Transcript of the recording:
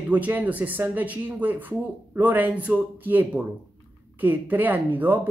1265 fu Lorenzo Tiepolo, che 3 anni dopo